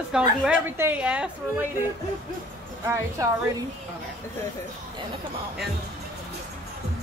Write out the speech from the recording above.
It's gonna do everything ass related. All right, y'all ready? Okay. Anna, come on. Anna.